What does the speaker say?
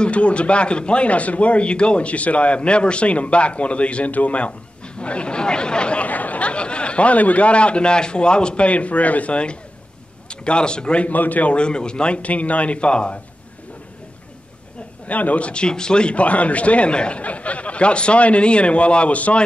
Towards the back of the plane. I said, "Where are you going?" She said, "I have never seen them back one of these into a mountain." Finally, we got out to Nashville. I was paying for everything. Got us a great motel room. It was $19.95. Now, I know it's a cheap sleep. I understand that. Got signing in, and while I was signing